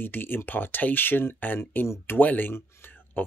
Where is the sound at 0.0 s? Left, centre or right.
Left.